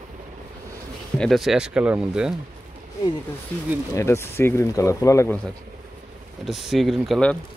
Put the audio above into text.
এটা হচ্ছে ash colour মধ্যে। এই যেটা sea green. এটা sea green colour, খোলা লাগবে না স্যার। এটা sea green colour.